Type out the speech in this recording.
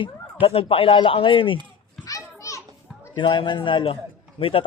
Ba't nagpakilala ka ngayon eh? Sino kaya mananalo? May